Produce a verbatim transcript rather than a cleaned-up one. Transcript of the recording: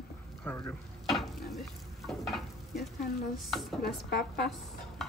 All right, we're good. A ver. Ya están los, las papas.